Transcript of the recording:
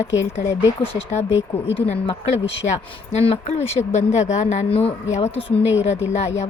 ಕೇಳ್ತಾಳೆ. ಬೇಕು ಶ್ರೇಷ್ಠ, ಬೇಕು. ಇದು ನನ್ನ ಮಕ್ಕಳ ವಿಷಯ. ನನ್ನ ಮಕ್ಕಳ ವಿಷಯಕ್ಕೆ ಬಂದಾಗ ನಾನು ಯಾವತ್ತೂ ಸುಮ್ಮನೆ ಇರೋದಿಲ್ಲ.